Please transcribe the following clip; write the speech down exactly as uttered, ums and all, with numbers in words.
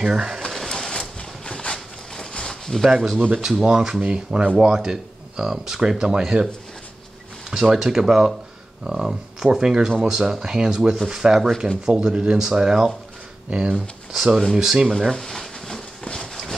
Here. The bag was a little bit too long for me when I walked it, um, scraped on my hip. So I took about um, four fingers, almost a, a hand's width of fabric, and folded it inside out and sewed a new seam in there.